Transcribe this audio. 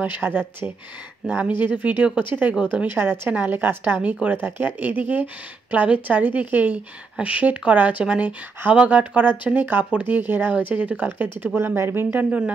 সাজাচ্ছে না, আমি যেহেতু ভিডিও করছি তাই গৌতমই সাজাচ্ছে, নাহলে কাজটা আমিই করে থাকি। আর এইদিকে ক্লাবের চারিদিকে এই শেড করা হয়েছে, মানে হাওয়া গার্ড করার জন্যে কাপড় দিয়ে ঘেরা হয়েছে। যেহেতু কালকে যেহেতু বললাম ব্যাডমিন্টন।